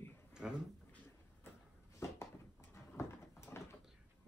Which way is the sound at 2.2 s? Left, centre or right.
Left.